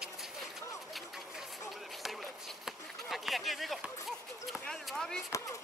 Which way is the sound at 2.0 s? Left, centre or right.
Centre.